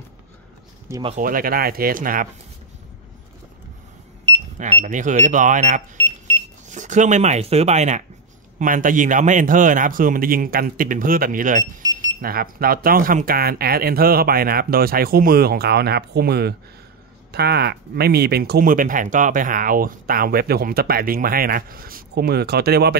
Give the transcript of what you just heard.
ยิงบาร์โค้ดอะไรก็ได้ test นะครับ แบบนี้คือเรียบร้อยนะครับ เครื่องใหม่ๆซื้อไปเนี่ย มันจะยิงแล้วไม่ enter นะครับ คือมันจะยิงกันติดเป็นพืดแบบนี้เลยนะครับ เราต้องทำการ add enter เข้าไปนะครับ โดยใช้คู่มือของเขานะครับ คู่มือ ถ้าไม่มีเป็นคู่มือเป็นแผ่นก็ไปหาเอาตามเว็บเดี๋ยวผมจะแปะลิงก์มาให้นะ คู่มือเขาจะเรียกว่าเป็น